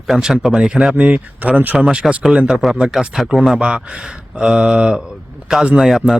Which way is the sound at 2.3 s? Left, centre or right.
Centre.